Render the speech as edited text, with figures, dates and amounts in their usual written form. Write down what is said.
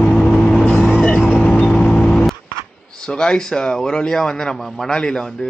so guys, ஒரு வழியாக வந்து நம்ம மணாலியில் வந்து